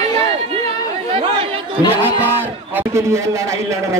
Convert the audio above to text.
यहाँ पर आपके लिए लड़ाई लड़ रही।